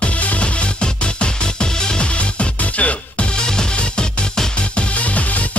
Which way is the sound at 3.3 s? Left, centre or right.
Centre.